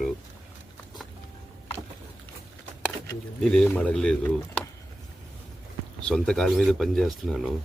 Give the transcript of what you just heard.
నేనేం అడగలేదు, సొంత కాలు మీద పనిచేస్తున్నాను.